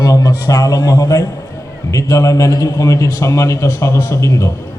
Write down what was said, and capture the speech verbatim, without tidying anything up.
মোহাম্মদ শাহ আলম মহোদয়, বিদ্যালয় ম্যানেজিং কমিটির সম্মানিত সদস্যবৃন্দ।